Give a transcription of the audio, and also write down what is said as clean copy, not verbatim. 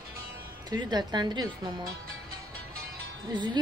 Çocuğu dertlendiriyorsun ama. Üzülüyor.